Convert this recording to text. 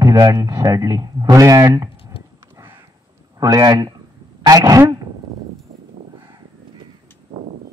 And sadly. Rolling and action.